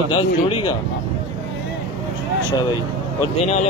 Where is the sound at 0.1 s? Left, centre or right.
Left.